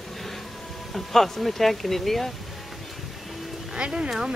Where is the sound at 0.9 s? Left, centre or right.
Centre.